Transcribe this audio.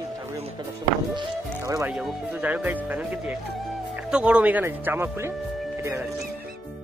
ঠাকুরের মুখটা দর্শন করবো, তারপরে বাড়ি যাবো। কিন্তু যাই হোক গাইস, ফাইনাল কিন্তু একটু এত গরম এখানে, জামা খুলে হেঁটে বেড়াচ্ছি।